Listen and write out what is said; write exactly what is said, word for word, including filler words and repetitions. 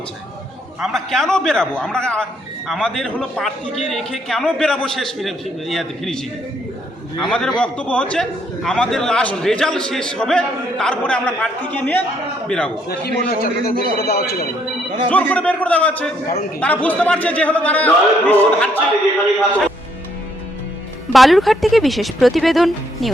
আমরা কেন বেরাবো? আমরা আমাদের হলো প্রার্থীকে রেখে কেন বেরাবো শেষ ইয়াতে ফিনিশিং? আমাদের বক্তব্য হচ্ছে আমাদের লাস্ট রেজাল্ট শেষ হবে, তারপরে আমরা প্রার্থীকে নিয়ে বেরাবো। কি মনে হচ্ছে আপনাদের বের করে দেওয়া হচ্ছে কেন? জোর করে বের করে দেওয়া হচ্ছে। তারা বুঝতে পারছে যে হলো তারা নিশ্চিত হারছে। বালুরঘাট থেকে বিশেষ প্রতিবেদন। নিউজ।